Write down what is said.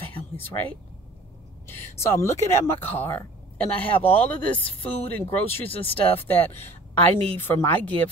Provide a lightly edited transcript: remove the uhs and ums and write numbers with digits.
Families, right? So I'm looking at my car and I have all of this food and groceries and stuff that I need for my gift.